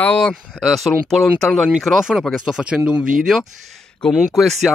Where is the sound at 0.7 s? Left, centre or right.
Centre.